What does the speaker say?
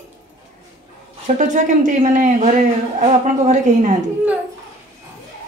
ଛୋଟ ଛୁଆ କେମିତି ମାନେ ଘରେ? ଆଉ ଆପଣଙ୍କ ଘରେ କେହି ନାହାନ୍ତି? ନା।